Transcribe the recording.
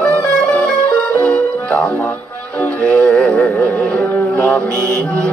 黙って涙。